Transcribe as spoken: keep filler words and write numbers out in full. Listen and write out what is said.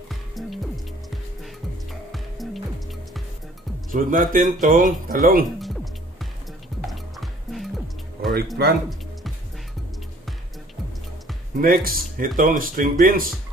Sunod natin tong talong or eggplant. Next, itong string beans.